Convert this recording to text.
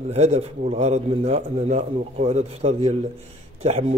الهدف والغرض منها أننا نوقعوا على دفتر ديال التحمل.